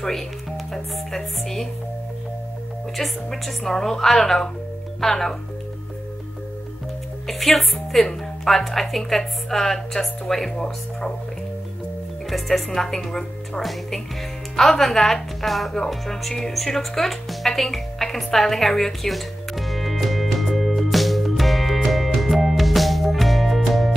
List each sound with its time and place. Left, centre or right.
0.7 s a woman's voice: centre
3.0 s a woman's voice: centre
7.2 s a woman's voice: centre
12.3 s a woman's voice: centre
15.9 s music: centre